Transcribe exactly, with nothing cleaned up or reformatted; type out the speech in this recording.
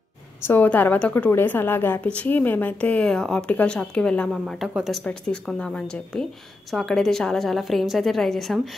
So తర్వాత ఒక two days అలా గ్యాప్ ఇచ్చి మేమైతే ఆప్టికల్ షాప్కి వెళ్ళామన్నమాట, కొత్త స్పెట్స్ తీసుకుందామని చెప్పి. సో అక్కడైతే చాలా చాలా ఫ్రేమ్స్ అయితే ట్రై చేసాం.